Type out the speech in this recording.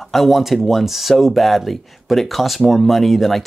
I wanted one so badly, but it cost more money than I